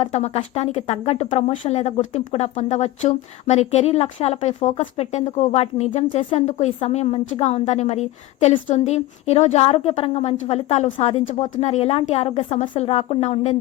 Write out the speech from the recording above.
తమ కష్టానికి తగ్గట్టు ప్రమోషన్ లేదా గుర్తింపు కూడా పొందవచ్చు. మరి కెరీర్ లక్ష్యాలపై ఫోకస్ పెట్టేందుకు, వాటిని నిజం చేసేందుకు ఈ సమయం మంచిగా ఉందని మరి తెలుస్తుంది. ఈరోజు ఆరోగ్యపరంగా మంచి ఫలితాలు సాధించబోతున్నారు. ఎలాంటి ఆరోగ్య సమస్యలు రాకుండా ఉండేందుకు.